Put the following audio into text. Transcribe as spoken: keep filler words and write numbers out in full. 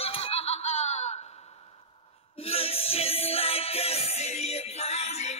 Looks just like a city of blinding.